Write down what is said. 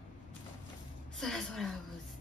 So that's what I was